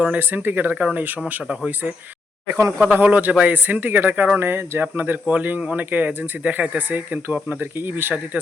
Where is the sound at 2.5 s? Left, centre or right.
Right.